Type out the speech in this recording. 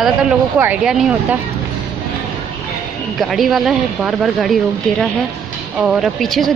ज़्यादातर लोगों को आइडिया नहीं होता। गाड़ी वाला है, बार बार गाड़ी रोक दे रहा है और पीछे से।